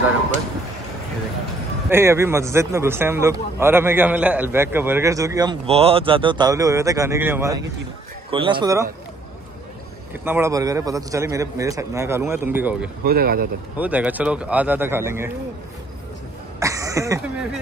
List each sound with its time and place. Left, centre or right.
1.9 s a man's voice: centre
10.2 s a man's voice: centre
13.0 s speech: right
13.7 s speech: centre
16.5 s throat clearing: centre